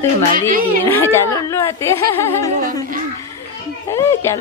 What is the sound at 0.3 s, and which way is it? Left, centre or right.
Speech, right.